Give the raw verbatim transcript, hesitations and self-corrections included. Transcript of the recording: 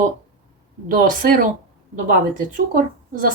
До сиру додати цукор за.